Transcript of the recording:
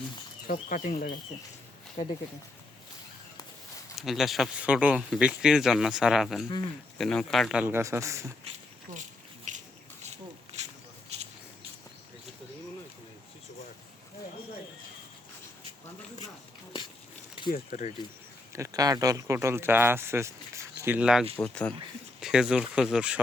সব কাটিং লাগাইছে কেটে কেটে। এগুলা সব ছোট বিক্রির জন্য ছাড়াবেন। কেন কাঁঠাল গাছ আছে। কি একটা রেডি। কাটল কোটল যা আছে কি লাগবো তোর, খেজুর খজুর সব।